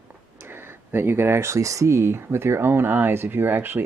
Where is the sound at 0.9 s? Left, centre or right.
Right.